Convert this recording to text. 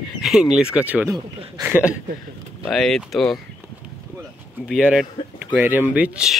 English को छोड़ दो भाई। तो we are at Querim beach.